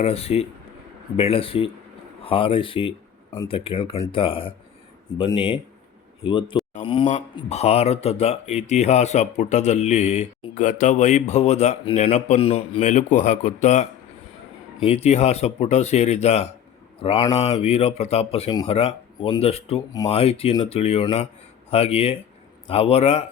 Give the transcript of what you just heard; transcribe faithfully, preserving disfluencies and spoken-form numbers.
ಹರಸಿ, ಬೆಳೆಸಿ, ಹಾರೈಸಿ ಅಂತ ಕೇಳ್ಕೊಳ್ತಾ ಬನ್ನಿ. ಇವತ್ತು ನಮ್ಮ ಭಾರತದ ಇತಿಹಾಸ ಪುಟದಲ್ಲಿ ಗತವೈಭವದ ನೆನಪನ್ನು ಮೆಲುಕು ಹಾಕುತ್ತಾ ಇತಿಹಾಸ ಪುಟ ಸೇರಿದ ರಾಣಾ ವೀರ ಪ್ರತಾಪ ಸಿಂಹರ ಒಂದಷ್ಟು ಮಾಹಿತಿಯನ್ನು ತಿಳಿಯೋಣ. ಹಾಗೆಯೇ ಅವರ.